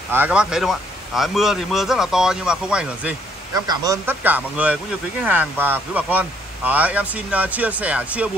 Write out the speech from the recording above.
Đấy, các bác thấy đúng không ạ? Đấy, mưa thì mưa rất là to nhưng mà không ảnh hưởng gì. Em cảm ơn tất cả mọi người cũng như quý khách hàng và quý bà con. Đấy, em xin chia sẻ chia buồn.